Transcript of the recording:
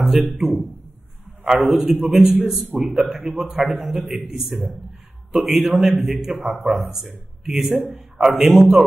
102 আৰু যিটো provincial school তাত থাকিব 1387। তো এই ধৰণে বিশেষকৈ ভাগ কৰা হৈছে, ঠিক আছে। আৰু name of the